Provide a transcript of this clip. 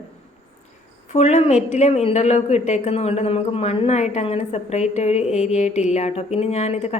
ഫുള്ളും മെറ്റിലും ഇന്റർലോക്കും ഇട്ടേക്കുന്നതുകൊണ്ട് നമുക്ക് മണ്ണായിട്ട് അങ്ങനെ സെപ്പറേറ്റ് ഒരു ഏരിയ ആയിട്ടില്ല കേട്ടോ. പിന്നെ ഞാനിത്.